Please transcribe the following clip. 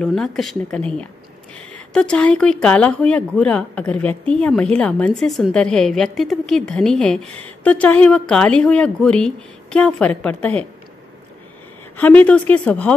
ना कृष्ण कन्हैया। तो चाहे कोई काला हो या गोरा, अगर व्यक्ति या महिला मन से सुंदर है, व्यक्तित्व की धनी है, तो चाहे वह काली हो या गोरी, क्या फर्क पड़ता है। हमें तो उसके स्वभाव।